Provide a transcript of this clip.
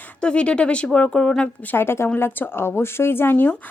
তো ভিডিওটা বেশি বড় করবো না, শাড়িটা কেমন লাগছে অবশ্যই জানিও।